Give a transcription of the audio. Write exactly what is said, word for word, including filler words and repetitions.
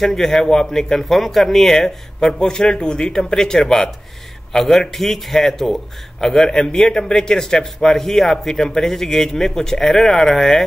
जो है वो आपने कंफर्म करनी है proportional to the temperature bath। अगर ठीक है तो। अगर ambient temperature steps पर ही आपकी टेम्परेचर गेज में कुछ एरर आ रहा है।